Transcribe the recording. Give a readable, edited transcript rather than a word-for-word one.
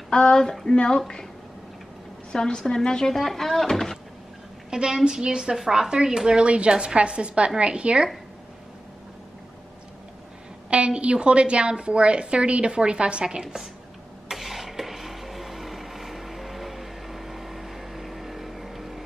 Of milk. So I'm just going to measure that out. And then to use the frother, you literally just press this button right here. And you hold it down for 30 to 45 seconds.